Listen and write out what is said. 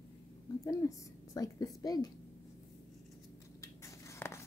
My goodness, it's like this big.